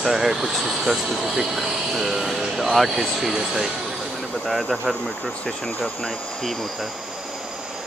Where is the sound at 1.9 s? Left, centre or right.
Centre.